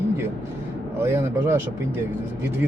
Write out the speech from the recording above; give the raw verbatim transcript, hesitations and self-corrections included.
Індію, але я не бажаю, щоб Індія відвідала.